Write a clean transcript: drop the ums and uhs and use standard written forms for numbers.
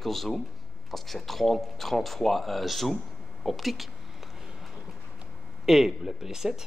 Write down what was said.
Zoom, parce que c'est 30 fois zoom optique. Et le preset.